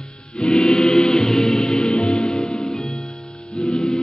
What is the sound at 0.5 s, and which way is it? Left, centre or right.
Music, centre.